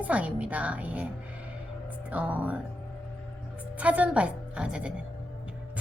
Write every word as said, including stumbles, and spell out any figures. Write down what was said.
상입니다. 예. 어, 찾은 바, 아, 저, 저, 저.